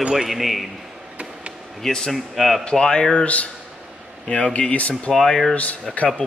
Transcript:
What you need. Get some pliers, you know, get you some pliers, a couple.